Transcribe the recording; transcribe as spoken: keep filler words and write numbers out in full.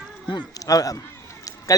হুম।